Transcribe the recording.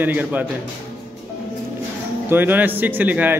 नहीं कर पाते। तो इन्होंने 6 लिखा है।